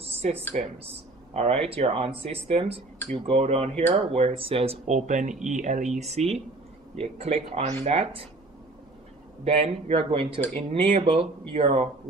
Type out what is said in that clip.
Systems. All right, you're on systems. You go down here where it says OpenELEC. You click on that. Then you're going to enable your